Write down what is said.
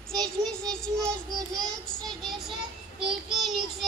Seçme seçim özgürlüğü, kısacası Türk'ün yüksek.